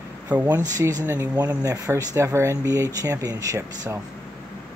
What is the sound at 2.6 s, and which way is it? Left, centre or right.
Speech, right.